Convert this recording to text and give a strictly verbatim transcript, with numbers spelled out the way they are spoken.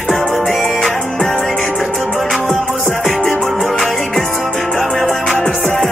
Labadii aan dhalay dartood banu aamusa, dib walbo la igeysto dhaawacay waa qarsana.